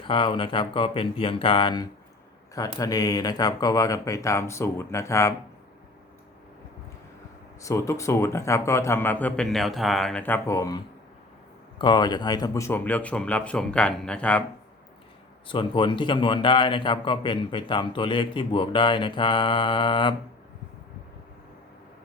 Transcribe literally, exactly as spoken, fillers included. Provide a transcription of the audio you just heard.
เข้านะครับ ก็เป็นเพียงการ คาดคะเนนะครับ ก็ว่ากันไปตามสูตรนะครับ สูตรทุกสูตรนะครับ ก็ทำมาเพื่อเป็นแนวทางนะครับผม ก็อยากให้ท่านผู้ชมเลือกชมรับชมกันนะครับ ส่วนผลที่คำนวณได้นะครับ ก็เป็นไปตามตัวเลขที่บวกได้นะครับ